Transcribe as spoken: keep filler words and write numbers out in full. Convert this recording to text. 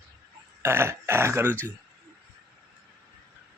આ કરું છું.